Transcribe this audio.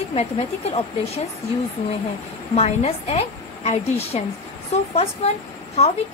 Mathematical operations use हुए हैं, minus and addition. So first one, how we